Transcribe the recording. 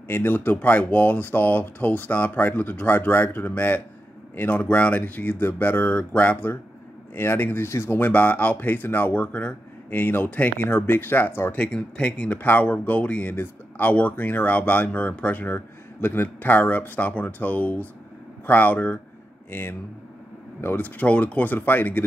And they look to probably wall and stall, toe stomp, probably look to try drag her to the mat. And on the ground, I think she's the better grappler. And I think that she's going to win by outpacing, outworking her, and, you know, tanking her big shots or tanking the power of Goldie and just outworking her, outvaluing her, and pressuring her, looking to tie her up, stomp on her toes, crowd her, and, you know, just control the course of the fight and get